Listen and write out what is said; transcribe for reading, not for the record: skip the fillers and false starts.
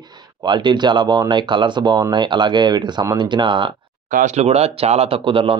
క్వాలిటీలు చాలా బాగున్నాయి, కలర్స్ బాగున్నాయి. అలాగే వీటికి సంబంధించిన కాస్ట్లు కూడా చాలా తక్కువ ధరలో.